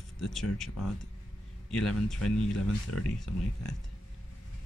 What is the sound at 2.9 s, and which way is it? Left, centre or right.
Speech, left.